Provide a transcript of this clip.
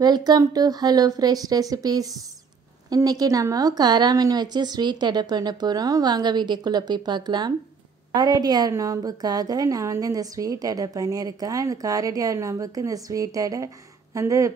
Welcome to Hello Fresh Recipes. இன்றைக்கி நம்ம காராமணி வச்சு ஸ்வீட் அடை பண்ண போகிறோம். வாங்க வீடியோக்குள்ளே போய் பார்க்கலாம். காரடியார் நோம்புக்காக நான் வந்து இந்த ஸ்வீட் அடை பண்ணியிருக்கேன். இந்த காரடியார் நோம்புக்கு இந்த ஸ்வீட் அடை வந்து